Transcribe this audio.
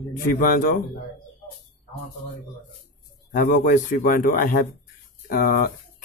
3.0, HavocOS 3.0. I have.